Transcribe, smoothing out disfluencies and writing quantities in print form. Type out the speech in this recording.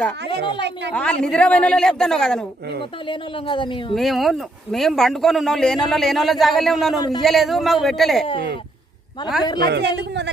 నిద్రపోయిన వాళ్ళు లేపుతున్నావు కదా నువ్వు. మేము పండుకొని ఉన్నాం, లేనోళ్ళ జాగాలే ఉన్నావు, నువ్వు ఇయ్యలేదు, మాకు పెట్టలే.